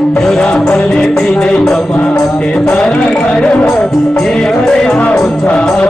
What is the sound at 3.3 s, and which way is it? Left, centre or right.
Speech, left.